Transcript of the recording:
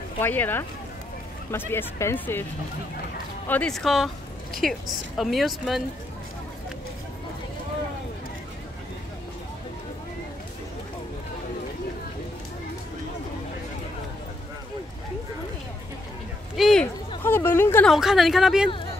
Quiet, huh? Must be expensive. Oh, this is called Kids Amusement. 咦，它的 balloon 更好看了，你看那边。